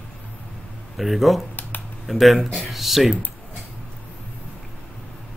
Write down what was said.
There you go. And then save.